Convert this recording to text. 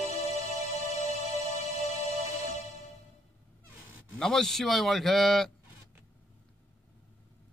நம சிவாய வாழ்க.